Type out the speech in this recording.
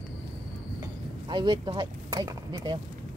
はい、ウェット、はい。はい、出たよ。